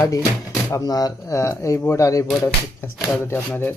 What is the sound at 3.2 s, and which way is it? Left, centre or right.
Speech, left.